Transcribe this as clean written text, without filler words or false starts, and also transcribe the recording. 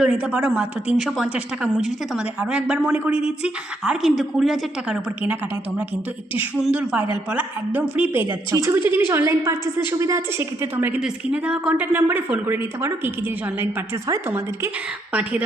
নিতে পারো মাত্র 350 টাকা মজুরিতে। তোমাদের আরও একবার মনে করিয়ে দিচ্ছি। আর কিন্তু 20,000 টাকার উপর কেনাকাটায় তোমরা কিন্তু একটি সুন্দর ভাইরাল পলা একদম ফ্রি পেয়ে যাচ্ছ। কিছু কিছু জিনিস অনলাইন পারচেসের সুবিধা আছে, সেক্ষেত্রে তোমরা কিন্তু স্ক্রিনে দেওয়া কন্ট্যাক্ট নাম্বারে ফোন করে নিতে পারো। কী কী জিনিস অনলাইন পারচেস হয় তোমাদেরকে পাঠিয়ে দেওয়া।